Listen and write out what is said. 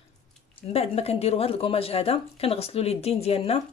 من بعد ما كنديروا هذا ال gommage هذا كنغسلوا اليدين ديالنا.